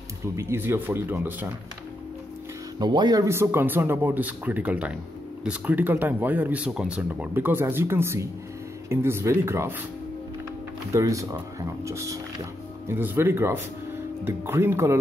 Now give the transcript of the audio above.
It will be easier for you to understand. Now, why are we so concerned about this critical time? This critical time, why are we so concerned about? Because as you can see in this very graph, there is, in this very graph, the green color